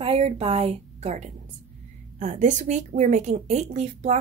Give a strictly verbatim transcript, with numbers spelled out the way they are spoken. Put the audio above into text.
Inspired by gardens. Uh, this week we're making eight leaf blocks.